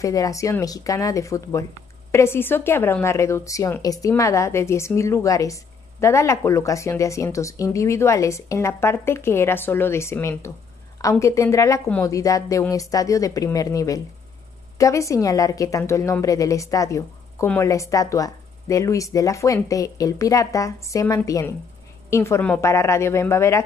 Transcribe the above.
Federación Mexicana de Fútbol. Precisó que habrá una reducción estimada de 10,000 lugares, dada la colocación de asientos individuales en la parte que era solo de cemento, aunque tendrá la comodidad de un estadio de primer nivel. Cabe señalar que tanto el nombre del estadio como la estatua de Luis de la Fuente, el Pirata, se mantienen. Informó para Radio Bemba.